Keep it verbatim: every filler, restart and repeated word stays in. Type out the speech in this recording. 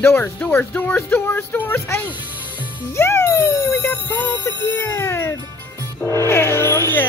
Doors, doors, doors, doors, doors, Hank. Yay! We got balls again. Hell yeah.